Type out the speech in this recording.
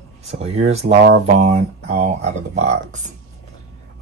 So here's Lara Vaughn all out of the box.